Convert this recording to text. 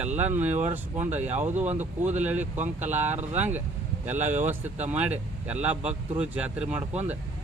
ಎಲ್ಲ ನಿವಾರಿಸ್ಕೊಂಡು ಯಾವುದೋ ಒಂದು ಕೂದಲೆಳಿ ಕೊಂಕಲಾರ್ದಂಗೆ ಎಲ್ಲ ವ್ಯವಸ್ಥಿತ ಮಾಡಿ ಎಲ್ಲ ಭಕ್ತರು ಜಾತ್ರೆ ಮಾಡ್ಕೊಂಡು.